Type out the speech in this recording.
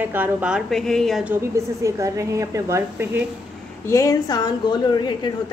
कारोबार पे है या जो भी बिजनेस ये कर रहे हैं, अपने वर्क पे है। ये इंसान गोल ओरिएंटेड होता।